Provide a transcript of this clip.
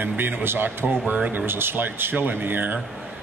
And being it was October, there was a slight chill in the air.